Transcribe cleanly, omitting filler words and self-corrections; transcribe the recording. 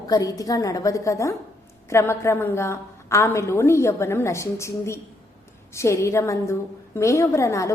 ఒక రీతిగా నడవదు కదా. క్రమక్రమంగా ఆమెలోని యవ్వనం నశించింది. శరీరమందు మేహవ్రణాలు.